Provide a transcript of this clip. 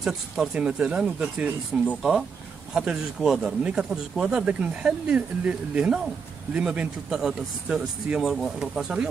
تسطرتي مثلا ودرتي الصندوقه وحطيت جوج كوادر، ملي كتحط جوج كوادر داك النحل اللي هنا اللي ما بين 6 أيام و 14 يوم.